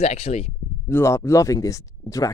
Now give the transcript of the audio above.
Actually loving this